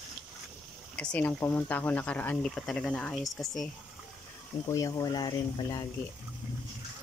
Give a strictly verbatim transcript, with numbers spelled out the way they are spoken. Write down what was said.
Kasi nang pumunta ako nakaraan, di pa talaga naayos kasi yung kuya ko wala rin palagi.